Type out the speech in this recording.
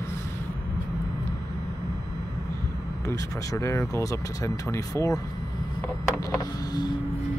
Boost pressure there goes up to 1024.